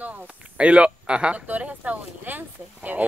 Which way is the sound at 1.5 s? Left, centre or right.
Right.